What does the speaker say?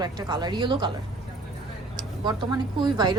একটা colour, yellow colour, বর্তমানে খুবই ভাইরাল।